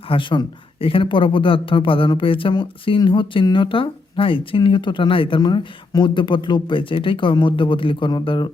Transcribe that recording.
হাসন, এখানে পরপদ অর্থ প্রাধান্য পেয়েছে এবং চিহ্নটা নাই, চিহ্নিতটা নাই, তার মানে মধ্যপদ লোপ পেয়েছে। এটাই মধ্যপদ কর্মদ্বারা।